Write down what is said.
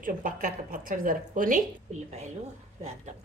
కొంచెం పక్కకు పచ్చడి జరుపుకొని ఉల్లిపాయలు వేద్దాం.